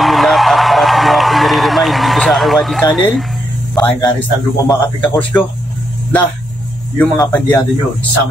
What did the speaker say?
Inyo lahat at parating nyo ako nire-remind dito sa aking YT channel, Bahay Karistan Grupo mga kapikakors ko, na yung mga pandiyado nyo, sama.